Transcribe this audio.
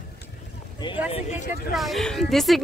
Designated driver.